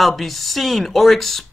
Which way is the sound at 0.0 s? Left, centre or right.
Centre.